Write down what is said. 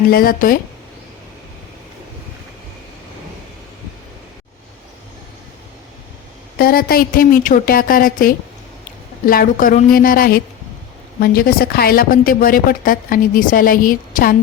बांधला जातोय. तर आता इथे मी छोट्या आकाराचे लाडू करून घेणार आहेत, म्हणजे कसं खायला पण ते बरे पडतात आणि दिसायलाही छान.